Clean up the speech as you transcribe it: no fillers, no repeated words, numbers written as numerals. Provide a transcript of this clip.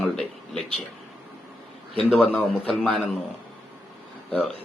ലക്ഷ്യം. ഹിന്ദുവെന്നോ മുസൽമാനെന്നോ.